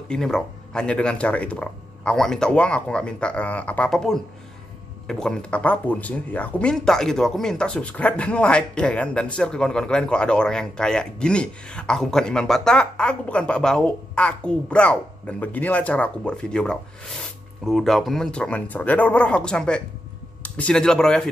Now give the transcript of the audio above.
Ini bro, hanya dengan cara itu bro. Aku nggak minta uang, aku nggak minta apa-apapun. Bukan minta apapun sih, ya aku minta gitu, aku minta subscribe dan like ya kan, dan share ke kawan-kawan kalian kalau ada orang yang kayak gini. Aku bukan Iman Bata, aku bukan Pak Bahu, aku Brau. Dan beginilah cara aku buat video bro. Udah pun mencrot-mencrot. Ya udah bro, aku sampai di sini aja lah bro ya.